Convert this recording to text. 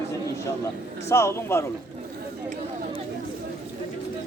İnşallah. Sağ olun, var olun.